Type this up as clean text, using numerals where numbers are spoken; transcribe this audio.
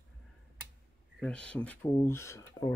Here's some spools or